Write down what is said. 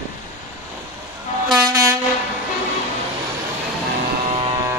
(no speech)